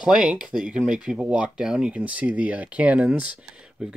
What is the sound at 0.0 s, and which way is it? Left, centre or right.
Speech, centre.